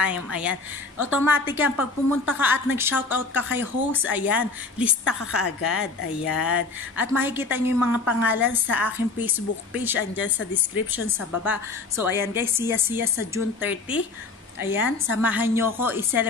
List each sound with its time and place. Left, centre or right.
0.0 s a woman's voice: centre
7.0 s a woman's voice: centre
10.2 s a woman's voice: left
10.9 s a woman's voice: centre